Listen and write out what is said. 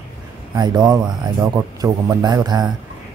Idol បាទ Idol គាត់ចូល comment ដែរគាត់ថា។